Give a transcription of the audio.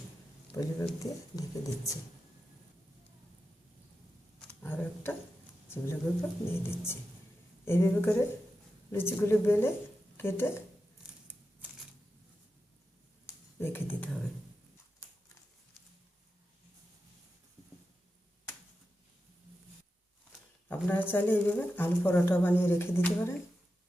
Polybag দিয়ে ঢেকে দিচ্ছি। আর একটা চিবলাগের উপর দিয়ে দিচ্ছি। এইভাবে করে লুচিগুলি বেলে কেটে রেখে দিতে হবে। আপনারা চাইলে এইভাবে আলু পরোটা বানিয়ে রেখে দিতে পারেন।